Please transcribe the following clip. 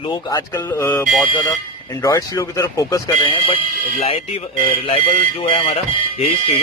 लोग आजकल बहुत ज़्यादा एंड्रॉयड स्टीरियो की तरफ फोकस कर रहे हैं, बट रिलायबल जो है हमारा यही स्टीरियो।